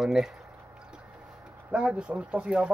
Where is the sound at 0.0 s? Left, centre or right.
Centre.